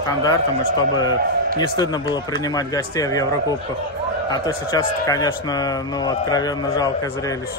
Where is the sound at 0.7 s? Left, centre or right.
Centre.